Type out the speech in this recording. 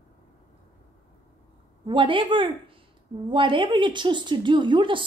Whatever you choose to do, you're the